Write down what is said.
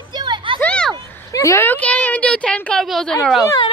Do it. 2. You can't even do 10 cartwheels in a row.